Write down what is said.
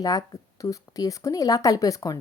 ఇలా తీసుకుని ఇలా కలిపేసుకోండి.